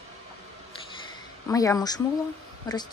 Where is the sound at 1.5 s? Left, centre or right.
Centre.